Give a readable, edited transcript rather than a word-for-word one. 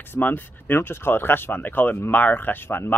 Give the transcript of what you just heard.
Next month, they don't just call it Cheshvan, they call it Mar Cheshvan.